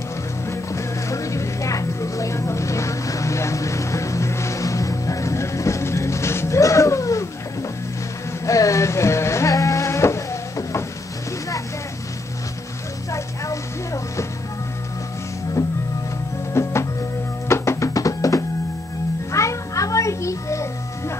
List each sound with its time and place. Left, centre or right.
0.5 s music: left
8.5 s a sound: left
13.1 s music: left
15.6 s music: left